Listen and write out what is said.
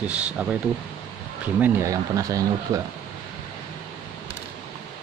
Apa itu Bimen ya yang pernah saya nyoba.